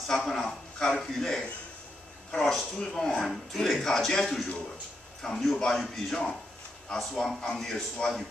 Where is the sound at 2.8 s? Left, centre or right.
Centre.